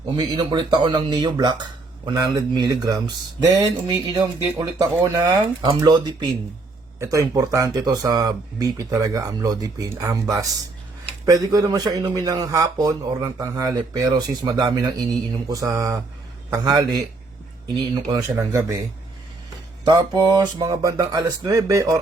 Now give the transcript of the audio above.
Umiinom ulit ako ng Neo Black, 100 milligrams. Then, umiinom din ulit ako ng Amlodipine. Ito, importante to sa BP talaga, Amlodipine, Ambas. Pwede ko naman siya inumin ng hapon or ng tanghali, pero since madami nang iniinom ko sa tanghali, iniinom ko lang siya ng gabi. Tapos, mga bandang alas 9 or